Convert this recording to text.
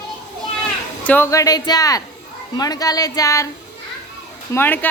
ચોગડે ચાર, મણકાલે ચાર, મણકા.